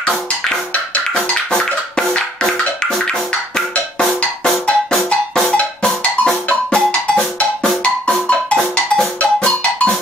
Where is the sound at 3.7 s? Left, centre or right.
Left.